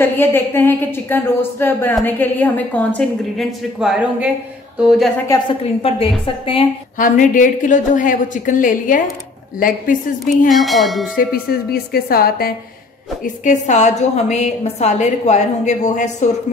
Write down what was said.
चलिए देखते हैं कि चिकन रोस्ट बनाने के लिए हमें कौन से इंग्रेडिएंट्स रिक्वायर होंगे। तो जैसा कि आप स्क्रीन पर देख सकते हैं, हमने 1.5 किलो जो है वो चिकन ले लिया है। लेग पीसेस भी हैं और दूसरे पीसेस भी इसके साथ हैं। इसके साथ जो हमें मसाले रिक्वायर होंगे वो है सुर्ख।